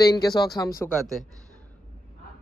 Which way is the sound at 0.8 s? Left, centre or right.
Centre.